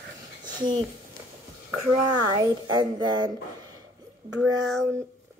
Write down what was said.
He cried, and then Brown.